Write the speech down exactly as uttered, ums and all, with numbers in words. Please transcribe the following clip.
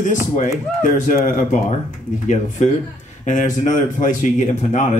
This way, there's a, a bar. You can get a little food. And there's another place you can get empanadas.